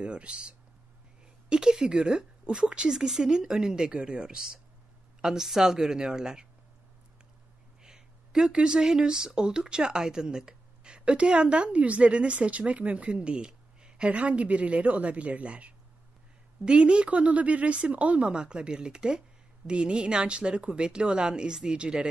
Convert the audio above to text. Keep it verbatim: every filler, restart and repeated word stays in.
Görüyoruz. İki figürü ufuk çizgisinin önünde görüyoruz. Anıtsal görünüyorlar. Gökyüzü henüz oldukça aydınlık. Öte yandan yüzlerini seçmek mümkün değil. Herhangi birileri olabilirler. Dini konulu bir resim olmamakla birlikte, dini inançları kuvvetli olan izleyicilere